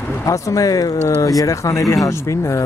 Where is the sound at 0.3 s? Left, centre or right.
Left.